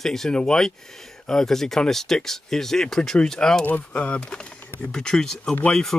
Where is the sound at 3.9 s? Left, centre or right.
Left.